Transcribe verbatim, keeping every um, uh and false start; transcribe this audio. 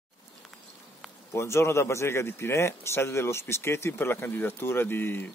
Buongiorno da Baselga di Pinè, sede dello Spischetti per la candidatura di